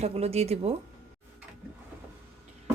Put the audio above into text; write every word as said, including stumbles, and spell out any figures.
মশলাগুলো দিয়ে দিব।